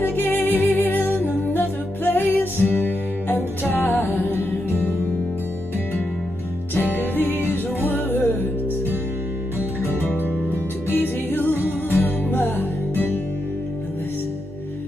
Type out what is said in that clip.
Again, another place and time. Take these words to ease your mind and listen.